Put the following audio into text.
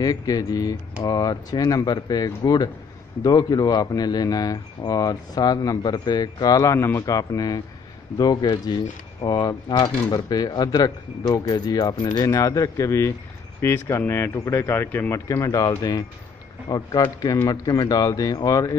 1 kg और 6 number पे गुड़ 2 किलो आपने लेना है और 7 नंबर पे काला नमक आपने 2 kg और 8 नंबर पे अदरक 2 kg आपने लेना है। अदरक के भी पीस करने हैं, टुकड़े करके मटके में डाल दें और काट के मटके में डाल दें। और।